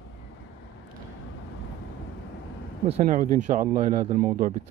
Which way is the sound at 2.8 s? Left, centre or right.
Right.